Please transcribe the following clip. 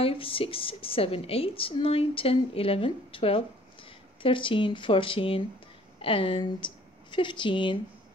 6, 7, 8, 9, 10, 11, 12, 13, 14 and 15.